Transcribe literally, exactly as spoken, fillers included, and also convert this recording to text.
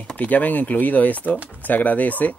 Que ya venga incluido esto, se agradece.